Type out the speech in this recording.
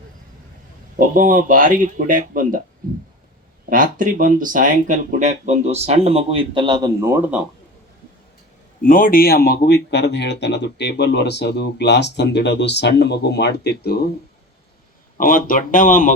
ಒಬ್ಬವ ಬಾರಿಗೆ ಕುಡ್ಯಾಕ್ ಬಂದ. ರಾತ್ರಿ ಬಂದು, ಸಾಯಂಕಾಲ ಕುಡ್ಯಾಕ್ ಬಂದು, ಸಣ್ಣ ಮಗು ಇತ್ತಲ್ಲ, ಅದನ್ನ ನೋಡ್ದವ. ನೋಡಿ ಆ ಮಗುವಿಗೆ ಕರೆದು ಹೇಳ್ತಾನೆ, ಅದು ಟೇಬಲ್ ಒರೆಸೋದು, ಗ್ಲಾಸ್ ತಂದಿಡೋದು ಸಣ್ಣ ಮಗು ಮಾಡ್ತಿತ್ತು. ಅವ ದೊಡ್ಡವ.